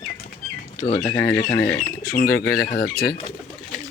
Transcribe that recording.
তো দেখেন যেখানে সুন্দর করে দেখা যাচ্ছে।